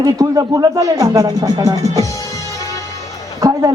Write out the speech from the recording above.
तुळजापूरला चालले डांगाडांग टाकाडांग. काय झालं?